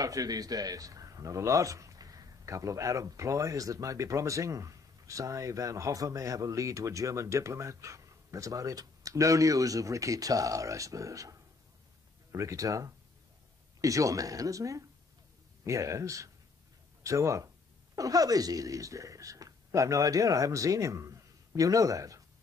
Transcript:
Up to these days? Not a lot. A couple of Arab ploys that might be promising. Cy Van Hoffer may have a lead to a German diplomat. That's about it. No news of Ricky Tarr, I suppose. Ricky Tarr? He's your man, isn't he? Yes. So what? Well, how is he these days? I've no idea. I haven't seen him. You know that.